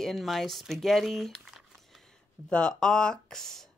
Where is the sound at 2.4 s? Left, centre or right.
Centre.